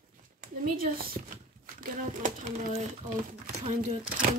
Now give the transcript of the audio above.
Let me just get out my timer. I'll try and do a time.